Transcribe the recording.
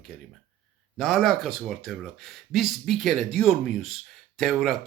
Kerim'e? Ne alakası var Tevrat? Biz bir kere diyor muyuz Tevrat?